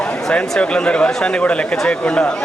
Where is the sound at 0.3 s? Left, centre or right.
Centre.